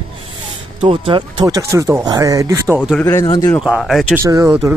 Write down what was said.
到着すると、リフトどれぐらい並んでいるのか、駐車場どれ